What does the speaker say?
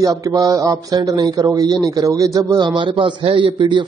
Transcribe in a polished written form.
आपके पास आप सेंड नहीं करोगे, ये नहीं करोगे। जब हमारे पास है ये पीडीएफ।